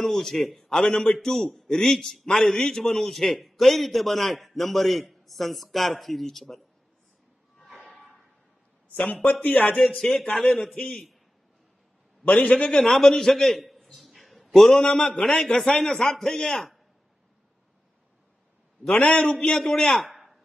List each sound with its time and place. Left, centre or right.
0.0 s a man's voice: centre
7.9 s a sound: centre
8.9 s a man's voice: left
9.7 s a man's voice: left
9.9 s a man's voice: centre
12.4 s a man's voice: left
12.7 s a man's voice: centre
15.3 s a man's voice: centre
18.9 s a man's voice: left
19.6 s a man's voice: centre